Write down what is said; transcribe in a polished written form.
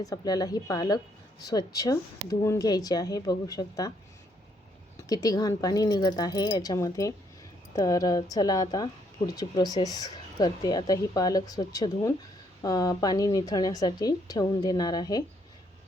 आपल्याला ही पालक स्वच्छ धुवून घ्यायची आहे. बघू शकता किती घाण पाणी निघत आहे याच्यामध्ये. तर चला आता पुढची प्रोसेस करते. आता ही पालक स्वच्छ धुवून पाणी निथळण्यासाठी ठेवून देणार आहे.